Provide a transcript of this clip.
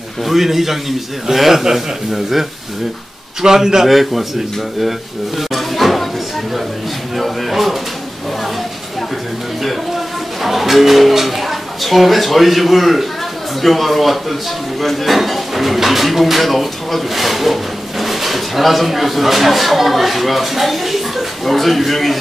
노인 회장님이세요. 네, 네. 안녕하세요. 네. 축하합니다. 네, 고맙습니다. 예, 예. 됐습니다. 네, 20년에 이렇게 됐는데, 처음에 저희 집을 구경하러 왔던 친구가 이제 미공개 너무 터가 좋다고 장하성 교수라는 친구 교수가 여기서 유명해진.